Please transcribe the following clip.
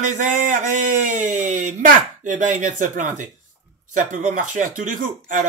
Les airs et eh ben, il vient de se planter. Ça peut pas marcher à tous les coups. Alors,